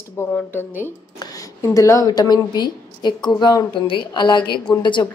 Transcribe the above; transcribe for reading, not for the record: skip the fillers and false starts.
బాగుంటుంది. ఇందులో vitamin B ఎక్కువగా ఉంటుంది. అలాగే గుండె జబ్బు.